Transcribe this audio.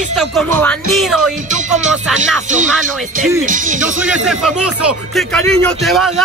Visto como bandido y tú como sanazo, mano, este es mi estilo. Yo soy ese famoso que cariño te va a dar.